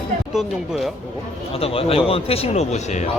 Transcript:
어떤 용도예요? 요거? 어떤 거요? 아, 요거는 퇴식 로봇이에요.